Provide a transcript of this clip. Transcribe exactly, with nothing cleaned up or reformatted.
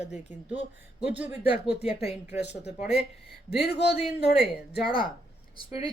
কিন্তু গুহ্যবিদ্যার প্রতি একটা ইন্টারেস্ট হতে পারে। দীর্ঘদিন ধরে যারা স্পিরিচুয়াল।